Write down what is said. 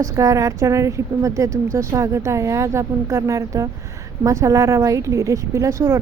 नमस्कार, अर्चना रेसिपीमध्ये तुमचं स्वागत आहे. आज आपण करणार आहोत मसाला रवा इडली. रेसिपीला सुरुवात.